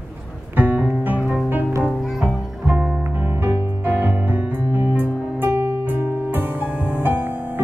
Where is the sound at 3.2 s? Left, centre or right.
Right.